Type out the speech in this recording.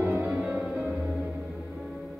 (no speech)